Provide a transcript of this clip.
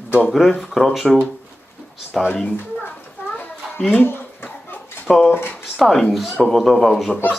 Do gry wkroczył Stalin. I to Stalin spowodował, że